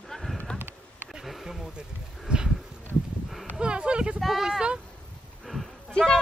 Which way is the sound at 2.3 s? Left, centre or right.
Right.